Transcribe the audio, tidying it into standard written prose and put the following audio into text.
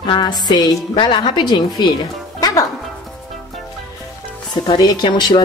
Ah, sei. Vai lá, rapidinho, filha. Tá bom. Separei aqui a mochila.